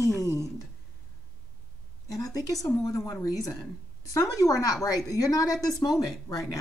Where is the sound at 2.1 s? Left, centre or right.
Left.